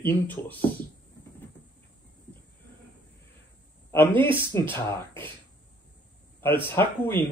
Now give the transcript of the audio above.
Intus. Am nächsten Tag, als Hakuin